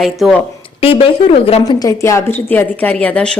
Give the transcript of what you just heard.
T Begur ಗ್ರಾಮ ಪಂಚಾಯಿತಿಯ ಅಭಿವೃದ್ಧಿ ಅಧಿಕಾರಿಯಾದ.